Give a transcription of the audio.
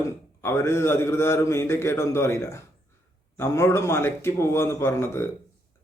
അവർ അധികൃതരും മെയിന്റൊക്കെ ആയിട്ടോ എന്തോ അറിയില്ല. നമ്മളിവിടെ മലയ്ക്ക് പോവുക എന്ന് പറഞ്ഞത്.